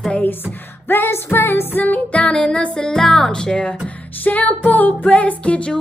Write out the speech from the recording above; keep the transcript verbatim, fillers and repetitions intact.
Face. Best friend sit me down in the salon chair. Shampoo press, get you.